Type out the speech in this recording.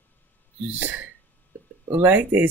Like they